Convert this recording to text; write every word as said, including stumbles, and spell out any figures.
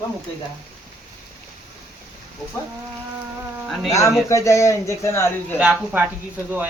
તો મૂકી જા. ઉપર? આ નહીં ના મુકાઈ જાય, ઇન્જેક્શન આલ્યું છે. ડાકુ ફાટી ગયું છે જો.